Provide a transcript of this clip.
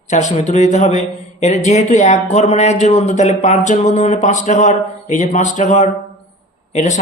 4 সময় তুলে দিতে হবে। এটা যেহেতু এক ঘর মানে একজন বন্ধু, তাহলে পাঁচজন বন্ধু মানে পাঁচটা ঘর, এই যে পাঁচটা ঘর, এটা।